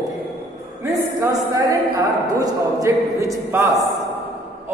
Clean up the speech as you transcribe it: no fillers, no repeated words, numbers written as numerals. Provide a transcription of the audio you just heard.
Means transparent are those objects which pass.